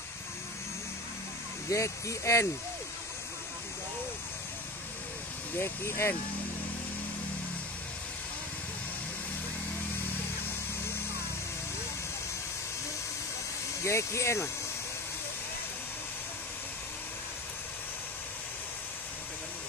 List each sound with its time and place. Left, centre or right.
1.7 s speech: left
5.6 s speech: left
13.8 s speech: left